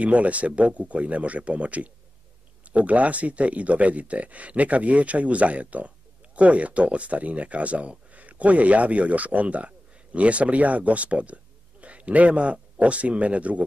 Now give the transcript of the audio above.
I mole se Bogu koji ne može pomoći. Oglasite i dovedite, neka vijećaju zajedno. Ko je to od starine kazao? Ko je javio još onda? Nijesam li ja Gospod? Nema osim mene drugog.